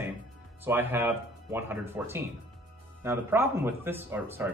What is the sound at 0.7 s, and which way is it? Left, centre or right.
Speech, centre.